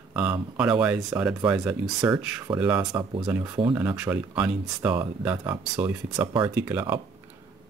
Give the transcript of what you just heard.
Otherwise, I'd advise that you search for the last app was on your phone and actually uninstall that app. So if it's a particular app,